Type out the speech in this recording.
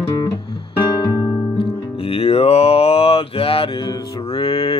Your daddy's rich.